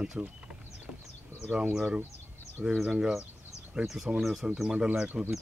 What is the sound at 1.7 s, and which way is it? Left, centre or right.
Speech, centre.